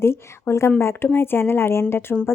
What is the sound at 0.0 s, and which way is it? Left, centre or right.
Speech, left.